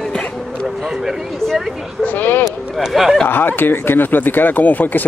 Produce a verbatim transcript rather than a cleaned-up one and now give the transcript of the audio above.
Sí. Ajá, que, que nos platicara cómo fue que se